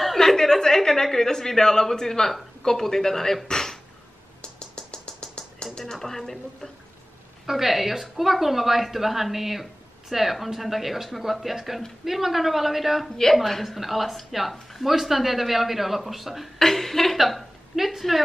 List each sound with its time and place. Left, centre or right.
0.2 s a woman's voice: centre
3.4 s a sound: centre
5.9 s speech: centre
7.4 s a woman's voice: centre
16.5 s a woman's voice: centre